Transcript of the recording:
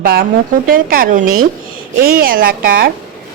বা মুকুটের কারণেই এই এলাকার।